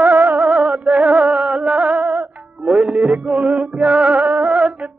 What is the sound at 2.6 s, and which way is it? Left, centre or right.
Music, centre.